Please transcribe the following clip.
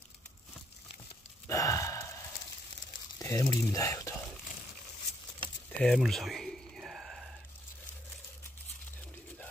대물입니다. 이것도 대물송이. 대물입니다.